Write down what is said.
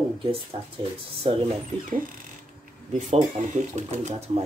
We get started, sorry my people, before I'm going to bring out my